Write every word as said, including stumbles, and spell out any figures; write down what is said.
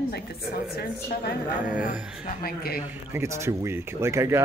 Like the seltzer and stuff. I don't know. It's not my gig. I think it's too weak. Like I got.